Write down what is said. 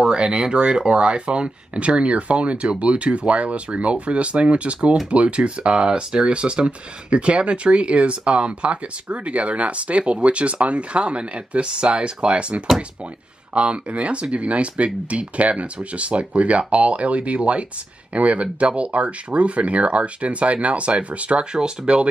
an Android or iPhone and turn your phone into a Bluetooth wireless remote for this thing, which is cool. Bluetooth stereo system. Your cabinetry is pocket screwed together, not stapled, which is uncommon at this size, class, and price point. And they also give you nice big deep cabinets, which is slick. We've got all LED lights, and we have a double arched roof in here, arched inside and outside for structural stability.